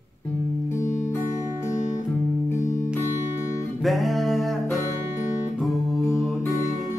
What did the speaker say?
Bé ơi ngủ đi.